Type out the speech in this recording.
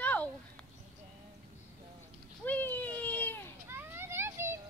Go. Whee!